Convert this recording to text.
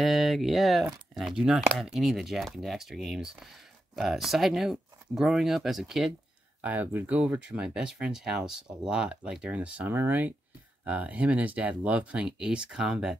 Yeah. And I do not have any of the Jak and Daxter games. Side note, growing up as a kid, I would go over to my best friend's house a lot, like during the summer, right? Him and his dad loved playing Ace Combat.